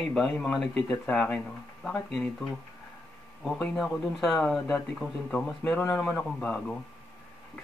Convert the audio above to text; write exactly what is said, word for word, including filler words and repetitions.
Iba, yung mga nagchat-chat sa akin, no? Bakit ganito? Okay na ako dun sa dati kong sintomas. Meron na naman akong bago.